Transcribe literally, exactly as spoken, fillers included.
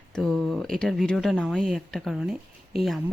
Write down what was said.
তো এটার ভিডিওটা নেওয়াই একটা কারণে এই আম।